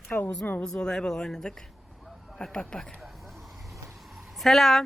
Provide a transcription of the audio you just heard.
Havuz mavuz, voleybol oynadık. Bak bak bak. Selam.